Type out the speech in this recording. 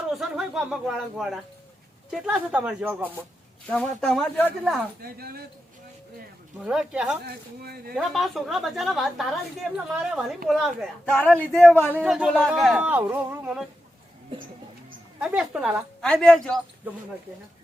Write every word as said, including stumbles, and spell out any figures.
રોશન હોય ગામમાં ગોળા ગોળા કેટલા છે તમારા જેવા ગામમાં? તમા- તમારા જેવા કેટલા? મને કે હા, પેલા પાછા છોકરા બચારા વાત તારા લીધે એમને મારે વાલી બોલાવા ગયા. તારા લીધે વાલીને બોલા ગયા. અવરું અવરું મને. આ બેસ તો લાલા. આ બેસજો. જો મને કે.